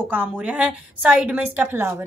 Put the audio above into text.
काम हो रहा है, साइड में इसका फ्लावर।